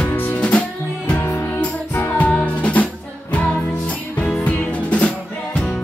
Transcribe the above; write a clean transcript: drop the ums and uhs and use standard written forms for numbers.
Would you believe me, my darling, that the love that you've been feeling's already?